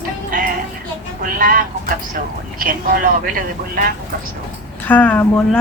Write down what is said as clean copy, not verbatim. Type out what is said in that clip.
บนล่าง6 กับ 0เขียนบอลอไว้เลยบนล่าง6 กับ 0 ค่ะบน